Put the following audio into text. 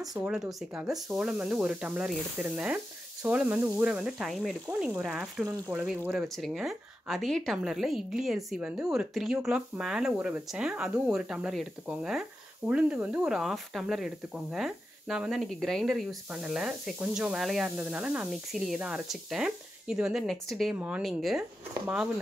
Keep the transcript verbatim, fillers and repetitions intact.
சோள தோசைக்காக சோளம் வந்து ஒரு டம்ளர் எடுத்திருந்தேன். சோளம் வந்து ஊற வந்து டைம் எடுக்கும். நீங்கள் ஒரு ஆஃப்டர்நூன் போலவே ஊற வச்சுருங்க. அதே டம்ளரில் இட்லி அரிசி வந்து ஒரு த்ரீ ஓ கிளாக் மேலே ஊற வச்சேன். அதுவும் ஒரு டம்ளர் எடுத்துக்கோங்க. உளுந்து வந்து ஒரு ஆஃப் டம்ளர் எடுத்துக்கோங்க. நான் வந்து அன்றைக்கி கிரைண்டர் யூஸ் பண்ணலை, சரி கொஞ்சம் வேலையாக இருந்ததுனால நான் மிக்சிலேயே தான் அரைச்சிக்கிட்டேன். இது வந்து next day morning மாவு.